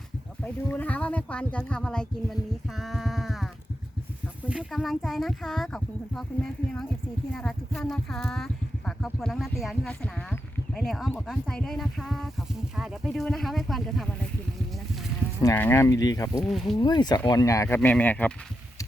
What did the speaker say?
เราไปดูนะคะว่าแม่ควันจะทำอะไรกินวันนี้ค่ะ ขอบคุณทุกกำลังใจนะคะ ขอบคุณคุณพ่อคุณแม่พี่น้อง FC ที่น่ารักทุกท่านนะคะ ฝากครอบครัวน้องนาตยาพี่วาสนาไว้ในอ้อมอกอ้อมใจด้วยนะคะ ขอบคุณค่ะ เดี๋ยวไปดูนะคะแม่ควันจะทำอะไรกินวันนี้นะคะ หญ้างามอีหลีครับ โอ้ยสะออนหญ้าครับแม่ๆครับ